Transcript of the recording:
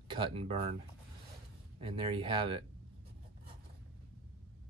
Cut and burn. And there you have it.